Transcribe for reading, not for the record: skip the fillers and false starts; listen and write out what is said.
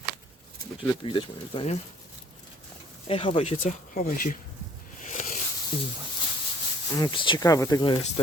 Będzie lepiej widać moim zdaniem. Ej, chowaj się, co? Chowaj się. To ciekawe tego jest.